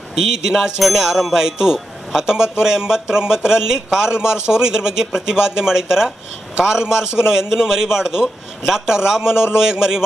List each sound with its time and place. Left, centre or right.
0.3 s a man's voice: centre
0.8 s a sound: centre
1.1 s a man's voice: centre